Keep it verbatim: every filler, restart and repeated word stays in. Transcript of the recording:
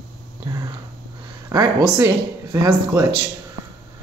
Alright, we'll see if it has the glitch.